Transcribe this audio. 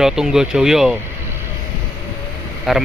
Tunggojoyo.